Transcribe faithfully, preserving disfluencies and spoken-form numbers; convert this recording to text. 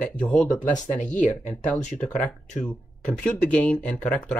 That you hold it less than a year, and tells you to correct to compute the gain and characterize.